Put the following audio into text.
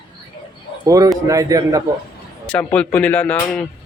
Puro Schneider na po. Sample po nila ng